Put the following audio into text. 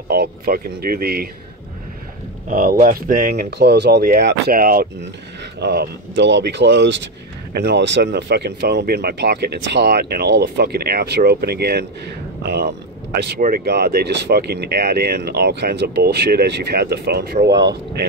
I'll fucking do the left thing and close all the apps out, and they'll all be closed. And then all of a sudden the fucking phone will be in my pocket and it's hot and all the fucking apps are open again. I swear to God, they just fucking add in all kinds of bullshit as you've had the phone for a while.